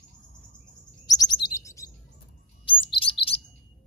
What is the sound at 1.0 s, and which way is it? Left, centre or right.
Chirp, centre.